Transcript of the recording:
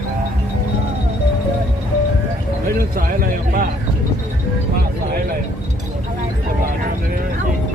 เฮ้ยนั่นสายอะไรอะป้า ป้าสายอะไรอะ สะพานอะไรนะ